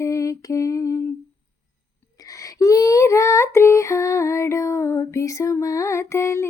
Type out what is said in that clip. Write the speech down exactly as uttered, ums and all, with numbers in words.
ಈ ರಾತ್ರಿ ಹಾಡೋ ಪಿಸು ಮಾತಲಿ.